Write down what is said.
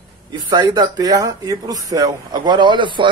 E sair da terra e ir para o céu. Agora olha só.